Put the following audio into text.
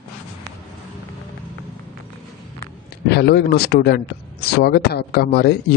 Hello IGNOU student, स्वागत है आपका हमारे।